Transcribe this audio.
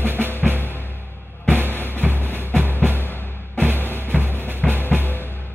(no speech)